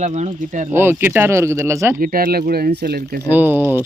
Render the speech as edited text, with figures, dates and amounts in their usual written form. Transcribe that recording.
வேணும் கிட்டார். ஓ, கிட்டாரும் இருக்குதுல்ல சார்? கிட்டார்ல கூட இன்சல் இருக்கு சார். ஓ.